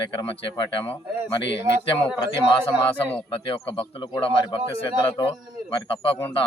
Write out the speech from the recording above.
కార్యక్రమం చేపట్టాము. మరి నిత్యము ప్రతి మాసము ప్రతి ఒక్క భక్తులు కూడా మరి భక్తి శ్రద్ధలతో మరి తప్పకుండా.